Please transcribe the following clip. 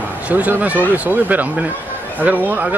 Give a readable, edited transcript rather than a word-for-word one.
शुरू शुरू में सो गई, फिर हम भी नहीं, अगर